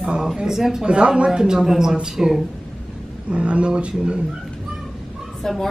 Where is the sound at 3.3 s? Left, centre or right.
Right.